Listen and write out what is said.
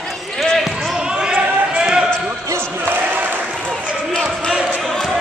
That's good. Is good.